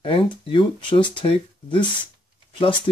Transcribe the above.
And you just take this plastic.